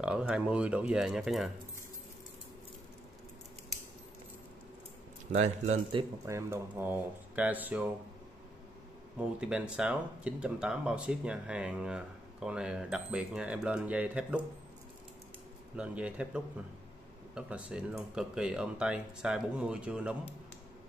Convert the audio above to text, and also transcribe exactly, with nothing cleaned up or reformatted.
Cỡ hai mươi đổ về nha cả nhà. Đây, lên tiếp một em đồng hồ Casio Multiband sáu chín trăm tám mươi bao ship nha. Hàng con này đặc biệt nha, em lên dây thép đúc, lên dây thép đúc nè, rất là xịn luôn, cực kỳ ôm tay, size bốn mươi chưa nấm.